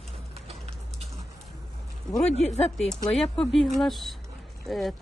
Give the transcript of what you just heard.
Вроді затихло, я побігла ж.